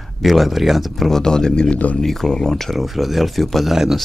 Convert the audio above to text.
Bila je varijanta prvo da ode Mili do Nikola Lončara u Filadelfiju, pa zajedno.